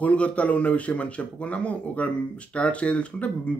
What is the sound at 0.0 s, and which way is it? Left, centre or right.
Speech, left.